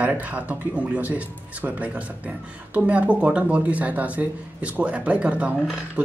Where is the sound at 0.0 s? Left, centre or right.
Centre.